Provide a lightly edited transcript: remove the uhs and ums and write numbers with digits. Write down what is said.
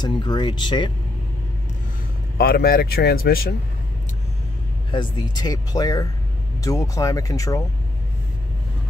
In great shape. Automatic transmission. Has the tape player, dual climate control.